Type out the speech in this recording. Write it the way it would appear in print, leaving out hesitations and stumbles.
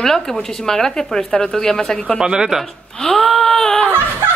Vlog, que muchísimas gracias por estar otro día más aquí con nosotros. ¡Pandereta! ¡Ah!